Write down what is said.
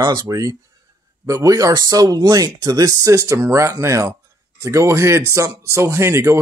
Honest with you. But we are so linked to this system right now to go ahead, something so handy, go